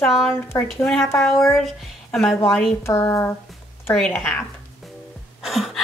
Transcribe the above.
On for 2.5 hours and my body for 3.5.